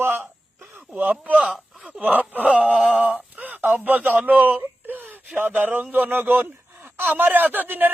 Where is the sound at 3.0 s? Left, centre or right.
Right.